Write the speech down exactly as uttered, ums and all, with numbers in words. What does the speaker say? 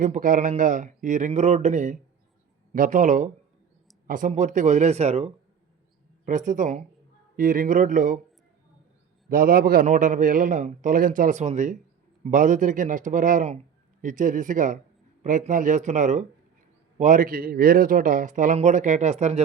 తొలగింపు కారణంగా ఈ రింగ్ రోడ్డుని గతంలో అసంపూర్తిగా వదిలేశారు. ప్రస్తుతం ఈ రింగ్ రోడ్లో దాదాపుగా నూట ఎనభై ఇళ్లను తొలగించాల్సి ఉంది. బాధితులకి నష్టపరిహారం ఇచ్చే దిశగా ప్రయత్నాలు చేస్తున్నారు. వారికి వేరే చోట స్థలం కూడా కేటాయిస్తారని.